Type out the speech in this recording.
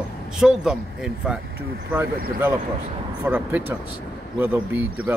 Sold them, in fact, to private developers for a pittance, where they'll be developed.